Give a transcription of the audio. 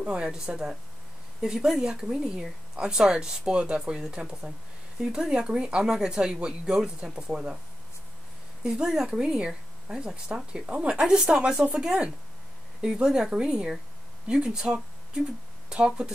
Oh yeah, I just said that. If you play the ocarina here, I'm sorry, I just spoiled that for you, the temple thing. If you play the ocarina, I'm not going to tell you what you go to the temple for, though. If you play the ocarina here, I've like stopped here. Oh my, I just stopped myself again. If you play the ocarina here, you can talk with the